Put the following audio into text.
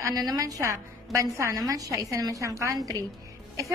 Ano naman siya, bansa naman siya, isa naman siyang country. Eh, sa